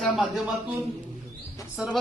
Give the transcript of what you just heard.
माध्यमातून सर्व.